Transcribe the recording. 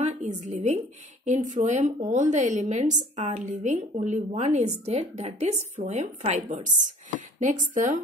Is living. In phloem, all the elements are living, only one is dead, that is phloem fibers. Next, the